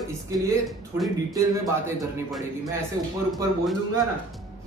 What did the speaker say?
इसके लिए थोड़ी डिटेल में बातें करनी पड़ेगी। मैं ऐसे ऊपर ऊपर बोल दूंगा ना।